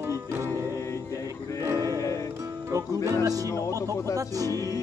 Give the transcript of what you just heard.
生きていてくれ。ろくでなしの男たち。